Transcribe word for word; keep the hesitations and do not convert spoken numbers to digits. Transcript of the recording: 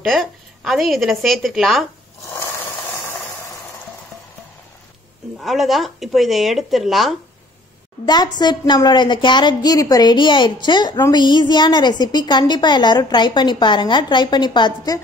அதையும் இதில் சேர்த்துக்கலாம். அவ்வளோதான். இப்போ இதை எடுத்துடலாம். That's it. நம்மளோட இந்த கேரட் கீர் இப்போ ரெடி ஆயிடுச்சு. ரொம்ப ஈஸியான ரெசிபி. கண்டிப்பாக எல்லாரும் ட்ரை பண்ணி பாருங்கள். ட்ரை பண்ணி பார்த்துட்டு.